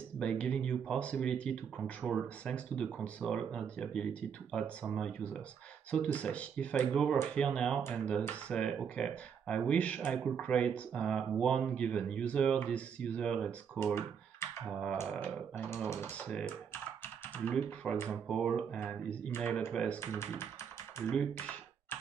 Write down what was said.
By giving you possibility to control, thanks to the console, the ability to add some users. So to say, if I go over here now and say, okay, I wish I could create one given user. This user, it's called, I don't know, let's say Luc, for example, and his email address is going to be luc.